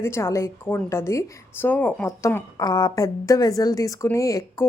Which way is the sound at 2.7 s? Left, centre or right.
Left.